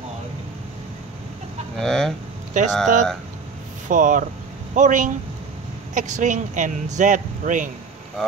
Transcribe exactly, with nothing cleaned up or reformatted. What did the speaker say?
Oke. Tested Nah. for O-ring, X-ring, and Z-ring.